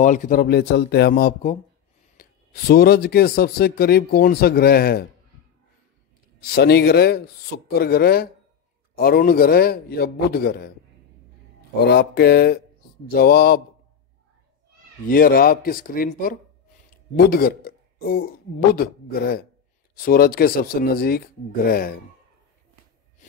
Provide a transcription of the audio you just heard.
सवाल की तरफ ले चलते हैं हम आपको। सूरज के सबसे करीब कौन सा ग्रह है? शनि ग्रह, शुक्र ग्रह, अरुण ग्रह या बुध ग्रह? और आपके जवाब ये रहा आपकी स्क्रीन पर, बुध ग्रह। बुध ग्रह सूरज के सबसे नजीक ग्रह है।